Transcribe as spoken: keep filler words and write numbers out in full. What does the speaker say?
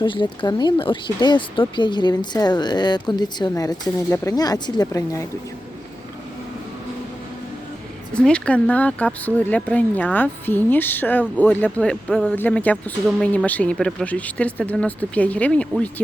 Для тканин орхідея сто п'ять гривень. Це кондиціонери, це не для прання, а ці для прання йдуть. Знижка на капсули для прання, фініш, для, для миття в посудомийній машині, перепрошую, чотириста дев'яносто п'ять гривень.